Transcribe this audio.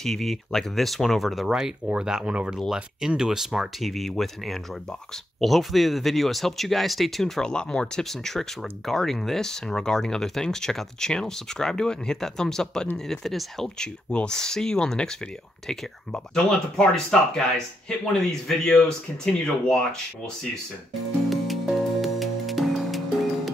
TV like this one over to the right or that one over to the left into a smart TV with an Android box. Well, hopefully the video has helped you guys. Stay tuned for a lot more tips and tricks regarding this and regarding other things. Check out the channel, subscribe to it, and hit that thumbs up button if it has helped you. We'll see you on the next video. Take care. Bye-bye. Don't let the party stop, guys. Hit one of these videos, continue to watch, and we'll see you soon.